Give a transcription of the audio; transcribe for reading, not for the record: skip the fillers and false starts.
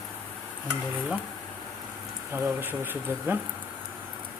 আলহামদুলিল্লাহ, আপনারা অবশ্যই অবশ্যই দেখবেন।